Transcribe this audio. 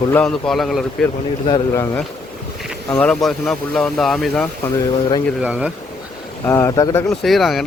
ஃபுல்லாக வந்து பாலங்களை ரிப்பேர் பண்ணிக்கிட்டு தான் இருக்கிறாங்க. அங்கெல்லாம் பார்த்தீங்கன்னா ஃபுல்லாக வந்து ஆமி தான் வந்து இறங்கியிருக்காங்க. டக்கு டக்குன்னு செய்கிறாங்க.